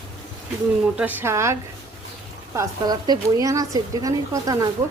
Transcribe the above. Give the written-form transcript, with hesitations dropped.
দুই মোটা শাক পাঁচতলাতে বই আনা সেখানির কথা না গো।